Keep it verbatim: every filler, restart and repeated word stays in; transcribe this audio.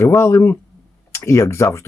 Тривалим. І, як завжди,